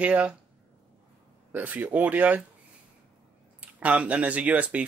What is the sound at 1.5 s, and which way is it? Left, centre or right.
Speech, right.